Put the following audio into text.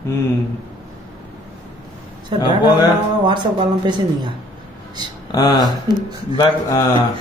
Sir, போங்க. WhatsApp கால்லாம் பேசியிருந்தீங்க. Back.